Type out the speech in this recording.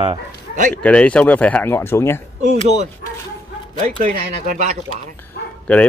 Đấy. Cái đấy xong rồi phải hạ ngọn xuống nhé. Ừ rồi. Đấy, cây này là gần 30 quả này. Cái đấy.